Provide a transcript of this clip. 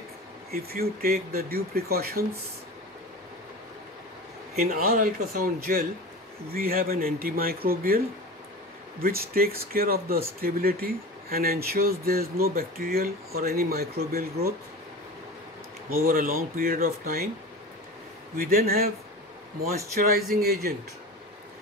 If you take the due precautions. In our ultrasound gel, we have an antimicrobial which takes care of the stability and ensures there is no bacterial or any microbial growth over a long period of time. We then have moisturizing agent.